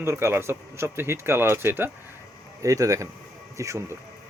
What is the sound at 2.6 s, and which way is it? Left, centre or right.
Speech, right.